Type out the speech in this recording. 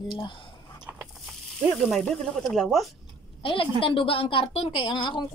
Ay, gamay ba? Kailangan ko taglawas. Ay, lagi tanduga ang karton kay ang akong.